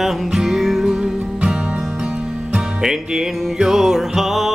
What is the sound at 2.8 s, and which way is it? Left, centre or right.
Music, centre.